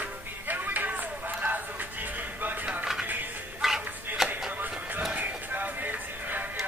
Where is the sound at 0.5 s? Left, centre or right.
Right.